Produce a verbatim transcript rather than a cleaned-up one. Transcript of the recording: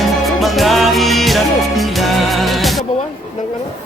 Mga hirap nila. Sasabawan ng ano?